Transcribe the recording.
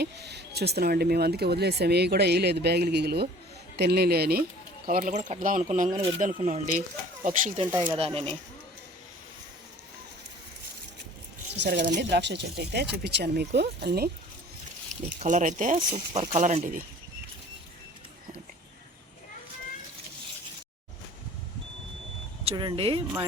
చూస్తున్నామండి మేము. అందుకే వదిలేసాము, ఏవి కూడా వేయలేదు బ్యాగులు గిగులు తినలే అని. కవర్లు కూడా కడదాం అనుకున్నాం కానీ వద్దనుకున్నామండి, పక్షులు తింటాయి కదా అని. చూసారు కదండి ద్రాక్ష చెట్టు అయితే చూపించాను మీకు అన్నీ. ఈ కలర్ అయితే సూపర్ కలర్ అండి ఇది. చూడండి మా.